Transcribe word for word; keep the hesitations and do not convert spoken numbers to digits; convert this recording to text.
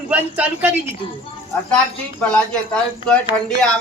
ઊંઘવાનું ચાલુ કરી દીધું. અત્યારથી ભલાજી, અત્યારે તોય ઠંડી આવે.